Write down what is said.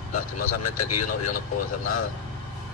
Lastimosamente aquí yo no puedo hacer nada.